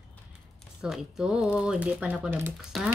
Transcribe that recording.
So ito, hindi pa na ako nabuksan.